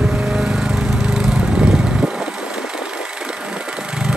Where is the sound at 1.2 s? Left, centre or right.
Centre.